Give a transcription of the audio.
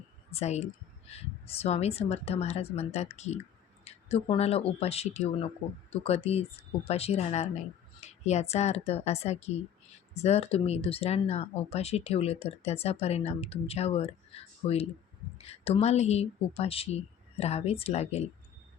जाईल. स्वामी समर्थ महाराज म्हणतात की तू कोणाला उपाशी ठेवू नको, तू कधीच उपाशी राहणार नाही. याचा अर्थ असा की जर तुम्ही दुसऱ्यांना उपाशी ठेवले तर त्याचा परिणाम तुमच्यावर होईल, तुम्हालाही उपाशी राहावेच लागेल.